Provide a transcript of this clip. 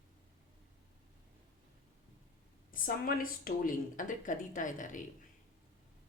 Someone is stealing, ಅಂದರೆ ಕದೀತಾ ಇದ್ದಾರೆ.